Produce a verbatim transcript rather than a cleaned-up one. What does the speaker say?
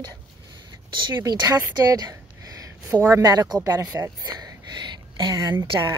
To be tested for medical benefits. And uh,